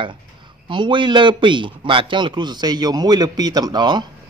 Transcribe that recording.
1លើ2បាទអញ្ចឹងលោកគ្រូសរសេរយក1លើ2តែម្ដង។